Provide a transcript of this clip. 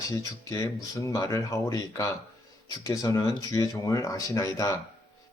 주께 무슨 말을 하오리이까? 주께서는 주의 종을 아시나이다.